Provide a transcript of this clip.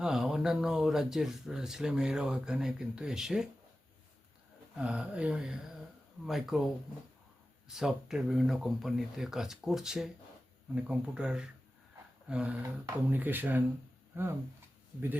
হ্যাঁ, অন্যান্য রাজ্যের ছেলেমেয়েরাও এখানে কিন্তু এসে মাইক্রোসফটের বিভিন্ন কোম্পানিতে কাজ করছে, মানে কম্পিউটার কমিউনিকেশান, হ্যাঁ, বিদেশ।